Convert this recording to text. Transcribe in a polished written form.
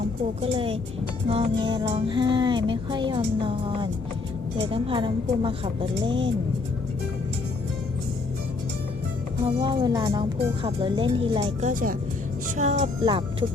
องภูก็เลยงอแงร้องไห้ไม่ค่อยยอมนอน เลยต้องพาน้องภูมาขับรถเล่น เพราะว่าเวลาน้องภูขับรถเล่นทีไรก็จะชอบหลับทุก